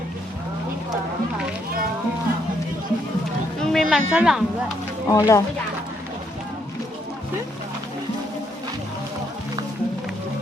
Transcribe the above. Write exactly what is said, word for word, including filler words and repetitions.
มันมีมันฝรั่งด้วย อ๋อเหรอ